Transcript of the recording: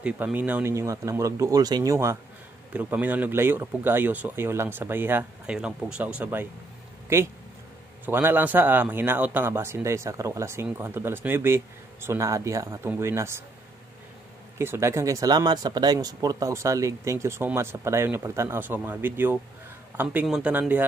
Ito'y paminaw ninyo nga kanang murag duol sa inyo ha, pero paminaw ninyo layo ra pug kaayo, so ayaw lang sabay ha, ayaw lang pugsa og sabay. Okay? So kana lang sa manghinaot ta nga basin day sa karong alas 5 hangtod alas 9, so naa diha ang atong buenas. Okay, so daghan kay salamat sa padayon nga suporta ug salig. Thank you so much sa padayon nga pagtan-aw sa mga video. Amping mong tanan diha.